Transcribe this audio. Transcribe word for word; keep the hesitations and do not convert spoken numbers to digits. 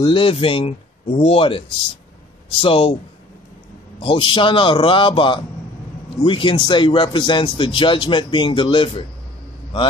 Living waters. So Hoshana Rabbah, we can say, represents the judgment being delivered. All